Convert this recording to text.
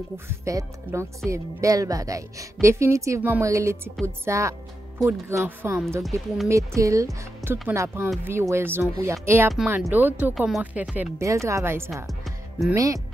Ou fèt, donk se bèl bagay. Definitivman mwen rele ti poud sa poud gran fanm. Donk depi w mete l, tout moun ap anvi wè zong ou e ap mande w tou kòman fè fè bèl travay sa. Men.